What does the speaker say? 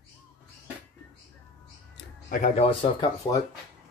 Okay guys, so I've cut the float.